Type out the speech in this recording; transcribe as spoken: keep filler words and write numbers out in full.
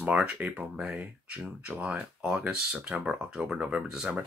March, April, May, June, July, August, September, October, November, December.